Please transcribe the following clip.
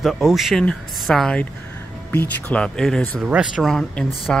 The Oceanside Beach Club. It is the restaurant inside.